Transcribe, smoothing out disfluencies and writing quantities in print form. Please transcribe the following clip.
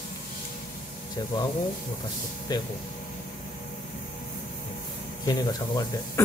제거하고 이거 다시 또 떼고, 걔네가 작업할 때.